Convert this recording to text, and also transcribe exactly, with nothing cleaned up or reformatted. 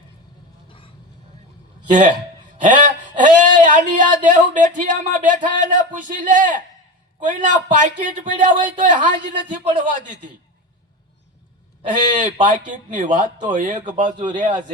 કે હે હે આની આ દેહ બેઠી આમાં બેઠા એને પૂછી લે, કોઈના પાકીટ પડ્યા હોય તો હાંજ નથી પડવા દીધી. એ પાકીટની વાત તો એક બાજુ રહ્યા.